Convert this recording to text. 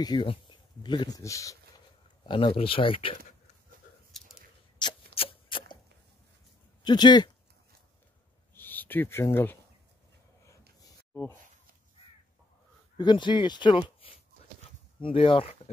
Here, look at this, another site. Chichi, steep jungle. So you can see still they are.